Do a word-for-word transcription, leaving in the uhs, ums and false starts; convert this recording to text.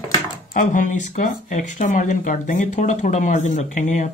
अब हम इसका एक्स्ट्रा मार्जिन काट देंगे, थोड़ा थोड़ा मार्जिन रखेंगे यहाँ।